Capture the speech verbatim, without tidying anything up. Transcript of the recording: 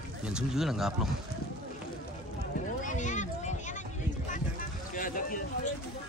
Nhìn xuống dưới là ngợp luôn.